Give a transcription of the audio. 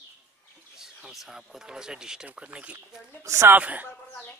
हम सांप को थोड़ा सा डिस्टर्ब करने की, सांप है।